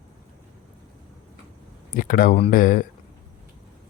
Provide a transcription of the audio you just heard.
ఇక్కడ ఉండే.